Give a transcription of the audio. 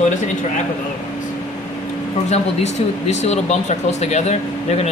So it doesn't interact with other ones. For example, these two little bumps are close together. They're going to